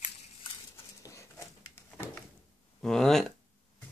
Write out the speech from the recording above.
Alright.